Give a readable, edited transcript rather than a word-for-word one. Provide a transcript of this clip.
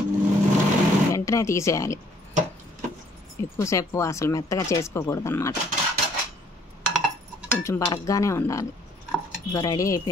వెంటనే తీసేయాలి, ఎక్కువసేపు అసలు మెత్తగా చేసుకోకూడదు అన్నమాట. కొంచెం బరగ్గానే ఉండాలి. ఇక రెడీ అయిపోయింది.